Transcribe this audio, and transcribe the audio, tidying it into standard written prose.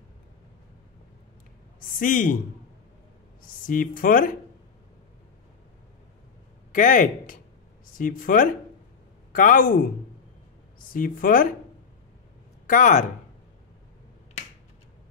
C, C for cat, C for cow, C for car.